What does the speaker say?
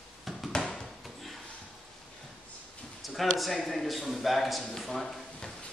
So kind of the same thing, just from the back instead of the front.